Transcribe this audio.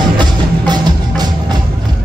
(no speech)